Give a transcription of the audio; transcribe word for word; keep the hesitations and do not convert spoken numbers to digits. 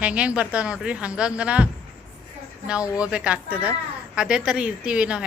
ಹೆಂಗೆ ಹೆಂಗೆ ಬರ್ತಾವೆ ನೋಡ್ರಿ, ಹಂಗಂಗನ ನಾವು ಹೋಗ್ಬೇಕಾಗ್ತದೆ. ಅದೇ ಥರ ಇರ್ತೀವಿ ನಾವು.